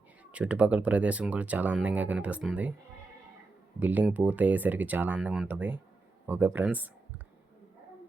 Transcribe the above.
చుట్టుపక్కల ప్రదేశం కూడా చాలా అందంగా కనిపిస్తుంది. బిల్డింగ్ పూర్తి అయ్యేసరికి చాలా అందంగా ఉంటుంది. Okay friends.